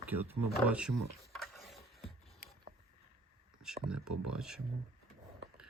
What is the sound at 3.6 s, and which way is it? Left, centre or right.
Speech, centre.